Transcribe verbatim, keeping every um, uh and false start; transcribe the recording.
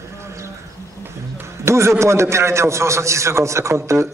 douze points de pénalité en soixante-six secondes cinquante-deux.